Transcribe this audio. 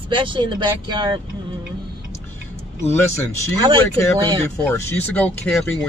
Especially in the backyard. Listen, she went camping before. She used to go camping when